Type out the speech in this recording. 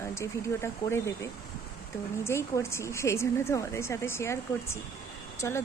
যে ভিডিওটা করে দেবে, তো নিজেই করছি, সেই জন্য তোমাদের সাথে শেয়ার করছি। চলো।